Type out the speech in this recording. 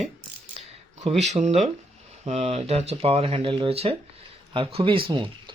খুবই সুন্দর। এটা হচ্ছে পাওয়ার হ্যান্ডেল রয়েছে আর খুবই স্মুথ।